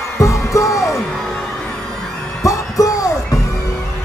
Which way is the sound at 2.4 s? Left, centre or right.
Left.